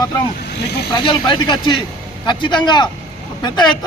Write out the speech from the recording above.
మాత్రం నీకు ప్రజలు బయటకు వచ్చి ఖచ్చితంగా పెద్ద ఎత్తున.